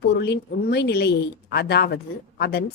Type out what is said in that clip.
பொருளின் உண்மை நிலையை, அதாவது அதன்